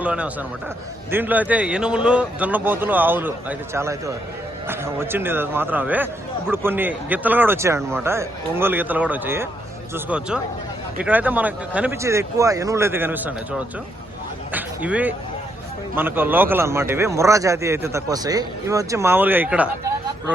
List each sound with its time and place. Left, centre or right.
0.0 s a man's voice: centre
14.5 s speech: centre